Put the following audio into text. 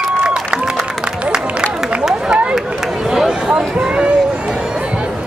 Okay.